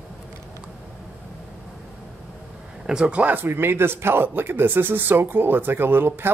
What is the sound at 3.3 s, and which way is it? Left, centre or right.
Speech, right.